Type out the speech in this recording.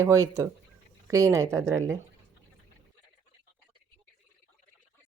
ಹೋಯಿತು, ಕ್ಲೀನ್ ಆಯಿತು ಅದರಲ್ಲಿ.